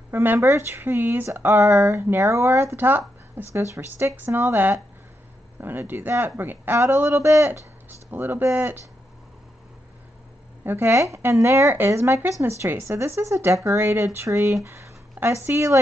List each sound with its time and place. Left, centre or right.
0.1 s speech: right
8.1 s speech: right
10.6 s speech: right